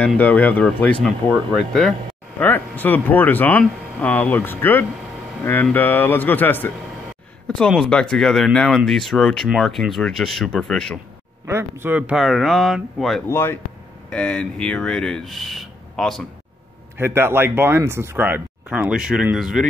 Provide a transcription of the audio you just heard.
And we have the replacement port right there. All right, so the port is on. Looks good. And let's go test it. It's almost back together now, and these Roach markings were just superficial. All right, so I powered it on, white light, and here it is. Awesome. Hit that like button and subscribe. Currently shooting this video.